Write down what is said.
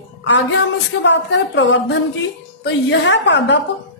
आगे हम इसके बात करें प्रवर्धन की, तो यह पादप